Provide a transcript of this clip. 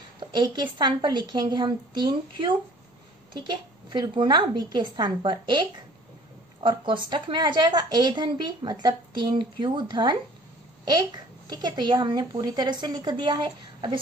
तो ए के स्थान पर लिखेंगे हम 3q, ठीक है, फिर गुणा बी के स्थान पर 1 और कोष्टक में आ जाएगा ए धन बी, मतलब 3q धन 1, ठीक है। तो यह हमने पूरी तरह से लिख दिया है। अब।